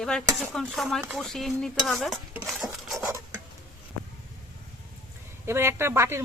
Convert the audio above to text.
এবার কিছুক্ষণ সময় কষিয়ে নিতে হবে। এবার একটা বাটির